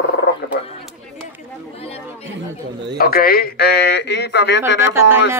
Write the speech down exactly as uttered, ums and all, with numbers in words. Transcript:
Ok, eh, y también tenemos.